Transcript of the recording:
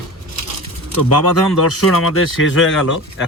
তো বাবাধাম দর্শন আমাদের শেষ হয়ে গেল।